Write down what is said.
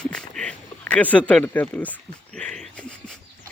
कसं तोडत्यात ऊस.